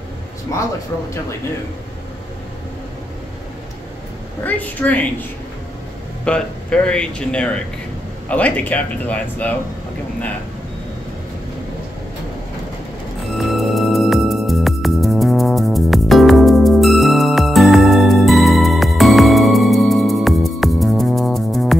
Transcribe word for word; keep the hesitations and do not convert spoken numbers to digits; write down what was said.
This mod looks relatively new. Very strange, but very generic. I like the character designs though, I'll give them that.